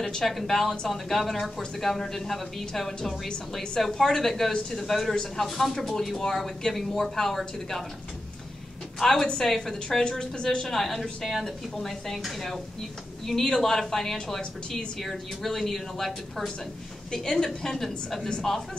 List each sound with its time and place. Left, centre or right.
0.0 s a woman's voice: centre
9.0 s a woman's voice: centre
10.7 s a woman's voice: centre